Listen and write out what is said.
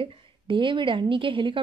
David அன்றைக்கே helicopter.